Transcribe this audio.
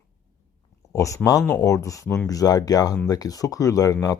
Osmanlı ordusunun güzergahındaki su kuyularına.